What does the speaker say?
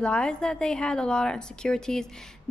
Realized that they had a lot of insecurities.